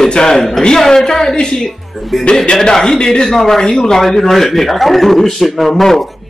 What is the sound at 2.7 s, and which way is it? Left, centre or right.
A woman's voice, left.